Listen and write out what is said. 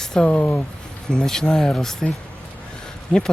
Місто починає рости. Мені.